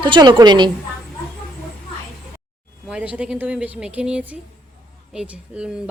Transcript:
তো চলো করে নিই। ময়দার সাথে কিন্তু আমি বেশ মেখে নিয়েছি। এই যে।